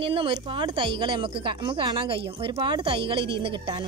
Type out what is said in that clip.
നിന്നും ഒരുപാട് തൈകൾ നമുക്ക് കാണാൻ കഴിയും. ഒരുപാട് തൈകൾ ഇതിൽ നിന്ന് കിട്ടാനുണ്ട്.